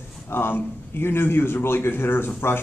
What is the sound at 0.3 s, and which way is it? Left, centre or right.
Speech, left.